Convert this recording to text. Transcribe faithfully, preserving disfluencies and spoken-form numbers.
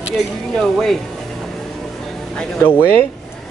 Yeah, you know the way. I know. The way?